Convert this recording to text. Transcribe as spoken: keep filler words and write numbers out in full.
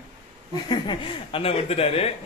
அண்ணன் கொடுத்துட்டாரு.